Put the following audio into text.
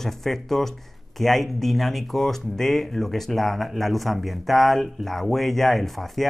Efectos que hay dinámicos de lo que es la luz ambiental, la huella, el facial.